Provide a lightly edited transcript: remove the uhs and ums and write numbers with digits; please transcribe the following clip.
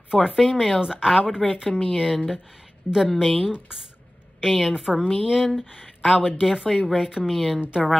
For females, I would recommend the Minx. And for men, I would definitely recommend the